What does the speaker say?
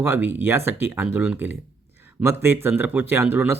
व्हावी यासाठी आंदोलन केले. मग ते चंद्रपूरचे आंदोलन.